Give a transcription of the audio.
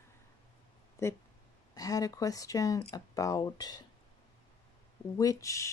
They had a question about which